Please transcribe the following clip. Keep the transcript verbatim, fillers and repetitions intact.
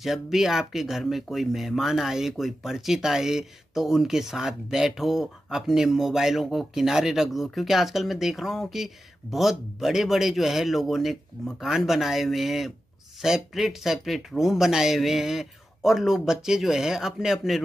जब भी आपके घर में कोई मेहमान आए, कोई परिचित आए, तो उनके साथ बैठो, अपने मोबाइलों को किनारे रख दो। क्योंकि आजकल मैं देख रहा हूँ कि बहुत बड़े बड़े जो है लोगों ने मकान बनाए हुए हैं, separate separate room बनाए हुए हैं और लोग बच्चे जो है अपने अपने।